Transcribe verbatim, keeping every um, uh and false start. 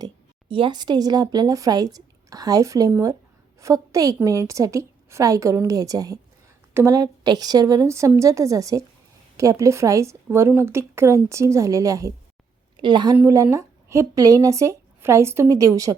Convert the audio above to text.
या स्टेजला आपल्याला फ्राईज हाय फ्लेमवर फक्त एक मिनिटसाठी फ्राय करून घ्यायचे आहे. तुम्हाला टेक्स्चरवरून समजतच असेल की आपले फ्राईज वरून अगदी क्रंची झालेले आहेत. लहान मुलांना हे प्लेन असे फ्राईज तुम्ही देऊ शकता.